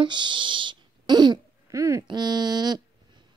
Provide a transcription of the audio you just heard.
Shh.